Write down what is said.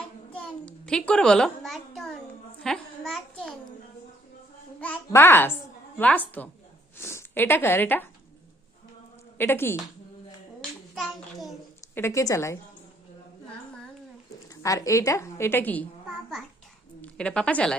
ঠিক করে বলো। হ্যাঁ, বাস, বাস তো। এটা কার? এটা এটা কি? এটা কে চালায়? আর এইটা, এটা কি? এটা পাপা চালায়।